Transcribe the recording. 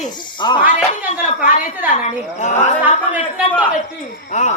పారేటి గంగలో పారేసేదానని తలుపు పెట్టినట్టు పెట్టి.